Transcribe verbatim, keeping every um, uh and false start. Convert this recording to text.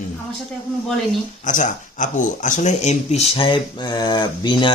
আমার সাথে এখনো বলেনি। আচ্ছা আপু, আসলে এমপি সাহেব আহ, বিনা।